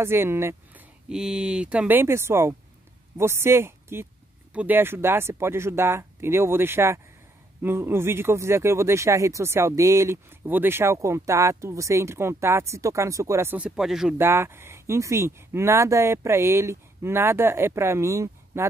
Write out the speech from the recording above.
Fazendo, né? E também, pessoal, você que puder ajudar, você pode ajudar, entendeu? Eu vou deixar no vídeo que eu fizer aqui, eu vou deixar a rede social dele, eu vou deixar o contato, você entra em contato, se tocar no seu coração, você pode ajudar. Enfim, nada é pra ele, nada é pra mim, nada.